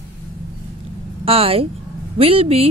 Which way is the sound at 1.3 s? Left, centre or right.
Centre.